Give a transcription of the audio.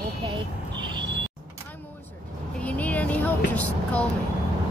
Okay. I'm a wizard. If you need any help, just call me.